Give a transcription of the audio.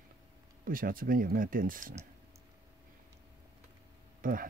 不晓得这边有没有电池？不，